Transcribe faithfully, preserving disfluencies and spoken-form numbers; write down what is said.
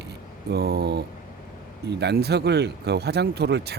어, 이 난석을 그 화장토를 잡.